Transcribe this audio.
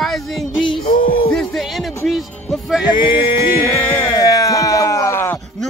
Rising yeast. This the inner beast, but forever this peace. Yeah.